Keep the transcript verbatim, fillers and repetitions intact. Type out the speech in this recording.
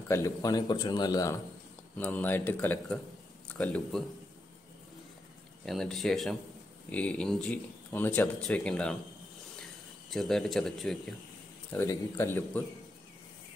കല്ലുപ്പാണെങ്കിൽ കുറച്ചുകൂടി നല്ലതാണ്. നന്നായിട്ട് കലക്കുക കല്ലുപ്പ്. എന്നിട്ട് ശേഷം ഈ ഇഞ്ചി ഒന്ന് ചതച്ച് വെക്കേണ്ടതാണ്. ചെറുതായിട്ട് ചതച്ച് വെക്കുക. അതിലേക്ക് കല്ലുപ്പ്.